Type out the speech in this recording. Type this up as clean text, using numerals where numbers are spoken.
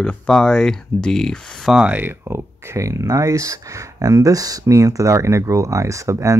To phi d phi. Okay, nice. And this means that our integral I sub n